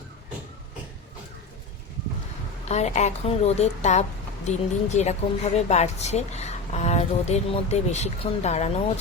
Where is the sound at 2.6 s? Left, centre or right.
Left.